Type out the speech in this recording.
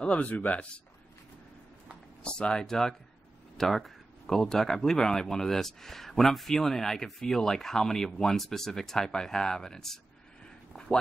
I love Zubats. Psyduck, Dark, Golduck. I believe I only have one of this. When I'm feeling it, I can feel like how many of one specific type I have, and it's quite